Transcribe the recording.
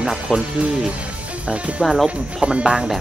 ำหรับคนที่ คิดว่าแล้วพอมันบางแบบ